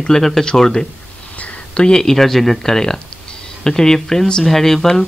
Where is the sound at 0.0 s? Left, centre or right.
Centre.